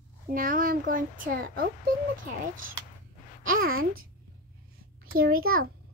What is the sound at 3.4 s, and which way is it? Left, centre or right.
Speech, right.